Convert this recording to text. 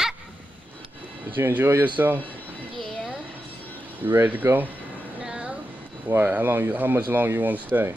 Did you enjoy yourself? Yeah. You ready to go? No. Why? How long? How much longer you want to stay?